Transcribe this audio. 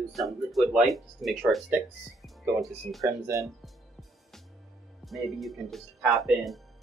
Some liquid white just to make sure it sticks. Go into some crimson. Maybe you can just tap in.